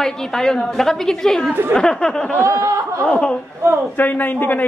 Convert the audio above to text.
Makikita yun. Nakapikit siya eh. Oh! China, hindi ka na.